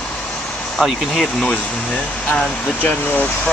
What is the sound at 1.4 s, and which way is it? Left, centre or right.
Speech, left.